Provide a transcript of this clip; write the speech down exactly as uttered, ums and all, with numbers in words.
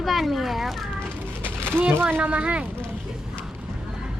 บ้านมีแล้ว มีคนเอามาให้